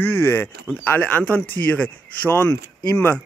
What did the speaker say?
Kühe und alle anderen Tiere schon immer.